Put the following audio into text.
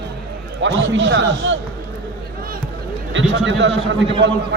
অসীম বিশ্বাস, নেলসন দেবদাস ওখান থেকে বল।